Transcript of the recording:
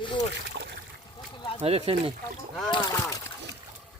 হ্যাঁ, দেখছেন নি?